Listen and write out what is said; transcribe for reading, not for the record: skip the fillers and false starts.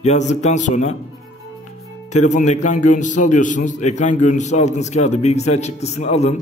Yazdıktan sonra telefonun ekran görüntüsü alıyorsunuz. Ekran görüntüsü aldığınız kağıdı bilgisayar çıktısını alın.